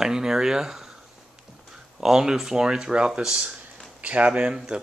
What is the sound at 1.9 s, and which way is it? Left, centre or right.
Speech, centre.